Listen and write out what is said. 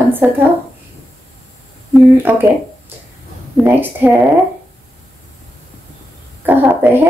कौन सा था? ओके, नेक्स्ट है, कहाँ पे है?